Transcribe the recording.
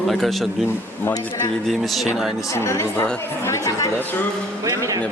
Arkadaşlar, dün Madrid'de yediğimiz şeyin aynısını burada da getirdiler. Yine.